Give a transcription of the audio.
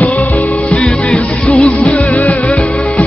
Nosi mi suze.